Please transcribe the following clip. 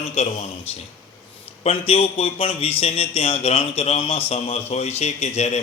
કરવાનો છે. પણ તેઓ કોઈપણ વિષયને ત્યાં ગ્રહણ કરવામાં સમર્થ હોય છે કે જ્યારે.